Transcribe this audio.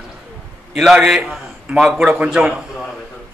ఇలాగే మాకు కూడా కొంచెం.